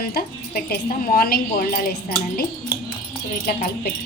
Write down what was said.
అంతా పెట్టేస్తా. మార్నింగ్ బోండాలు వేస్తానండి. ఇప్పుడు ఇట్లా కలిపి పెట్టు.